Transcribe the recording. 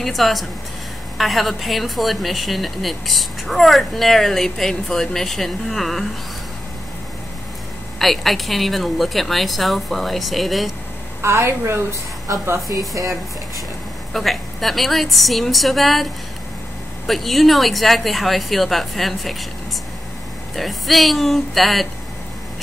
It's awesome. I have a painful admission, an extraordinarily painful admission. I can't even look at myself while I say this. I wrote a Buffy fan fiction. Okay, that may not seem so bad, but you know exactly how I feel about fan fictions. They're a thing that